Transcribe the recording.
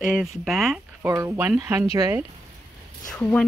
Is back for 100.